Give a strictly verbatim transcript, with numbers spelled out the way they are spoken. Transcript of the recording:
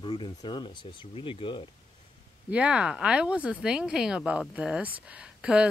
Brewed in thermos. It's really good. Yeah, I was thinking about this because.